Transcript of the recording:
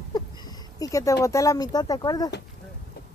Y que te boté la mitad, ¿te acuerdas?